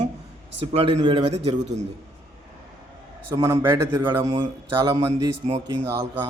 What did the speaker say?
సిప్లాడిన్ వేయడం అయితే జరుగుతుంది. సో మనం బయట తిరగడము, చాలామంది స్మోకింగ్, ఆల్కహాల్.